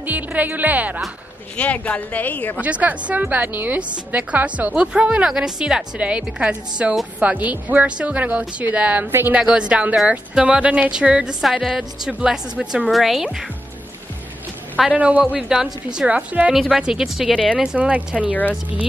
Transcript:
Di Regaleira. Regaleira. We just got some bad news. The castle, we're probably not gonna see that today because it's so foggy. We're still gonna go to the thing that goes down the earth. So Mother Nature decided to bless us with some rain. I don't know what we've done to piss her off today. We need to buy tickets to get in. It's only like 10 euros each.